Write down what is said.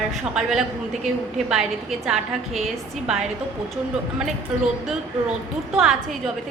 আর সকালবেলা ঘুম থেকে উঠে বাইরে থেকে চা টা খেয়ে এসেছি। বাইরে তো প্রচণ্ড মানে রোদ্দুর তো আছেই, যবে।